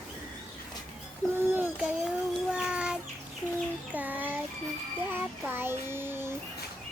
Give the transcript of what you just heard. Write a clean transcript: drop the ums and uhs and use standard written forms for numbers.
มันก็รู้ว่าคือการที่จะไป